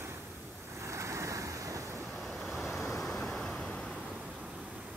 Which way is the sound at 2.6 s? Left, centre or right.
Centre.